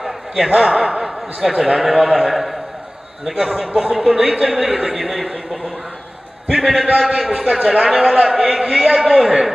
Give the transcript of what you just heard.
कि हाँ इसका चलाने वाला है। मैंने कहा खुद ब खुद तो नहीं चल रही है? देखिए नहीं, खुद ब खुद। फिर मैंने कहा कि उसका चलाने वाला एक ही या दो है?